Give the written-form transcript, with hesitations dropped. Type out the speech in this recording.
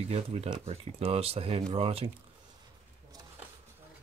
Together, we don't recognise the handwriting.